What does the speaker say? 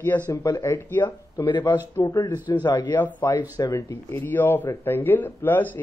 किया, simple add किया, तो मेरे पास टोटल डिस्टेंस आ गया 570, area of rectangle plus.